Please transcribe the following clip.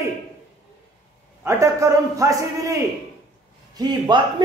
अटक करून फाशी दिली. ही बातमी.